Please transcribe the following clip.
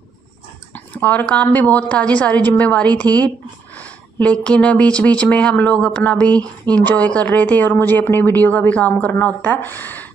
और काम भी बहुत था जी, सारी जिम्मेवारी थी, लेकिन बीच बीच में हम लोग अपना भी इंजॉय कर रहे थे और मुझे अपने वीडियो का भी काम करना होता है।